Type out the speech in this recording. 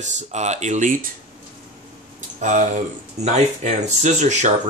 Elite knife and scissor sharpener.